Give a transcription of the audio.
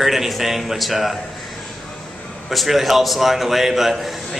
Hurt anything, which really helps along the way. But